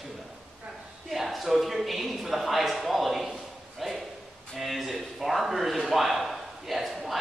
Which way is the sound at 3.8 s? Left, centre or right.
Centre.